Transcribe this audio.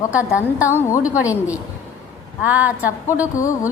ఒక దంతం ఊడిపడింది. ఆ చప్పుడుకు.